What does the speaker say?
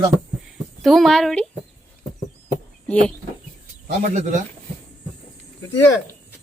तू मार उडी, ये. काय म्हटलं तुला? किती आहे?